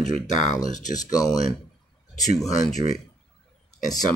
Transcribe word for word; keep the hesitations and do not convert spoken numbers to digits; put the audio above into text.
Dollars, just going two hundred and some.